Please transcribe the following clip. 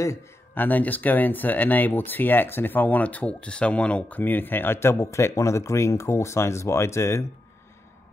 And then just go into enable TX, and if I want to talk to someone or communicate, I double click one of the green call signs is what I do.